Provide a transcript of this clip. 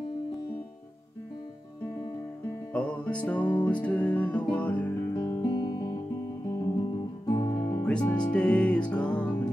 All the snow is turned to water. Christmas Day is coming.